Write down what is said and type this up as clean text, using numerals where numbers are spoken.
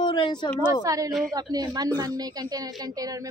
बहुत सारे लोग अपने मन मन में कंटेनर कंटेनर में।